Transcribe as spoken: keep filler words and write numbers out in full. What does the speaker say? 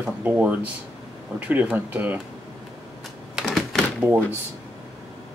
Different boards, or two different uh, boards.